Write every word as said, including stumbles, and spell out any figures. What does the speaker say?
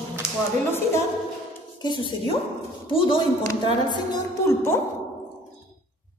A velocidad, ¿qué sucedió? Pudo encontrar al señor Pulpo.